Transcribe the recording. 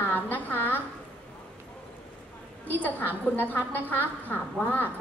ามนะคะ ที่จะถามคุณณทัศน์นะคะ ถามว่า